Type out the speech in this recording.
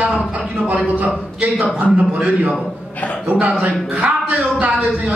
फर्किनु परेको छ, केही त भन्नु पर्यो नि। अब एउटा चाहिँ खाते एउटाले चाहिँ।